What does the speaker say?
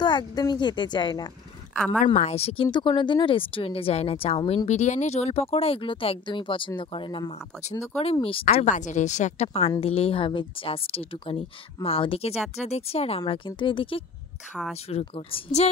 তো একদমই খেতে চায় না। আমার মা এসে কিন্তু কোনোদিনও রেস্টুরেন্টে যায় না, চাউমিন, বিরিয়ানি, রোল পকোড়া এগুলো তো একদমই পছন্দ করে না। মা পছন্দ করে মিষ্টি। আর বাজারে এসে একটা পান দিলেই হবে, জাস্ট এটুকানি। মা ওদিকে যাত্রা দেখছে আর আমরা কিন্তু এদিকে খাওয়া শুরু করছি।